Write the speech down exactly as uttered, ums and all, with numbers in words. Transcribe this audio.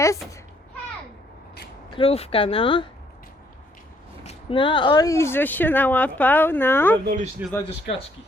Jest? Krówka, no. No, oj, że się nałapał, no. Pewno liś nie znajdziesz kaczki.